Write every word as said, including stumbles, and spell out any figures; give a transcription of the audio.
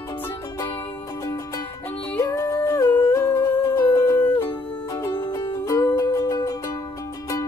To me and you.